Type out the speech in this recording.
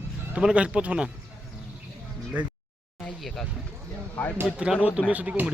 तुम्हाला घरपोच होणार. मित्रांनो, तुम्ही सुद्धा.